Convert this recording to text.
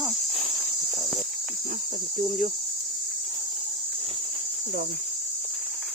เฒ่าแล้ว อ่ะ ก็สิจูมอยู่ ดอกนี่